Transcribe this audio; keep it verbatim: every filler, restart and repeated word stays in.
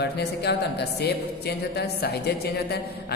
बढ़ने से क्या होता है, उनका शेप चेंज होता है, साइजेज चेंज होता है।